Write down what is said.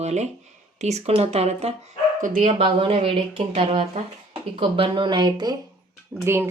తీసుకున్న తర్వాత కొద్దిగా బాగానే వేడెక్కిన తర్వాత ఈ కొబ్బరి నూనె అయితే దీంట్లో.